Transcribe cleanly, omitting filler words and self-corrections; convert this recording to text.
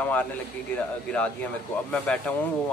मारने लग गई, गिरा दिया मेरे को। अब मैं बैठा हूँ, वो।